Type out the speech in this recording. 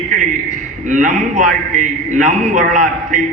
நம் வாழ்க்கை, நம் வரலாற்றை.